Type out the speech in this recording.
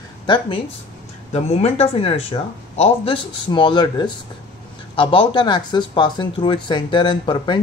That means the moment of inertia of this smaller disk about an axis passing through its center and perpendicular.